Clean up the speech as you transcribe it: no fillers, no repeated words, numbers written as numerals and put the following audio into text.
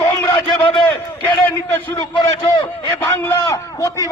তোমরা যেভাবে কেড়ে নিতে শুরু করেছো, এ বাংলা প্রতি।